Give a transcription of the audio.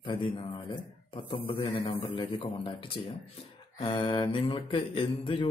14 19 എന്ന നമ്പറിലേക്ക് കോൺടാക്ട് ചെയ്യാം. നിങ്ങൾക്ക് എന്ത്